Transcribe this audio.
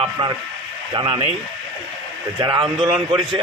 আপনার জানা নেই। তো যারা আন্দোলন করেছে।